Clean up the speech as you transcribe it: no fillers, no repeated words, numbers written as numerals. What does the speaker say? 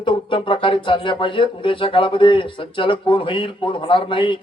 उत्तम प्रकारे चालल्या पाहिजेत. उद्याच्या काळामध्ये संचालक कोण होईल, कोण होणार नाही.